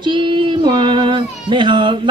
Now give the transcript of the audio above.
Tsis muaj. Nej ho.